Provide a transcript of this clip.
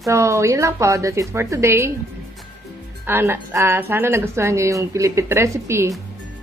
So, yun lang po. That's it for today. Sana nagustuhan niyo yung pilipit recipe.